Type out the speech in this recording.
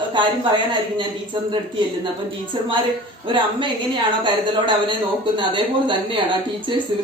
കാര്യം പറയാനായിരിക്കും ഞാൻ ടീച്ചറിന്റെ അടുത്ത് ചെല്ലുന്നത്. അപ്പം ടീച്ചർമാർ ഒരമ്മ എങ്ങനെയാണോ കരുതലോടെ അവനെ നോക്കുന്നത് അതേപോലെ തന്നെയാണ് ആ ടീച്ചേഴ്സ്.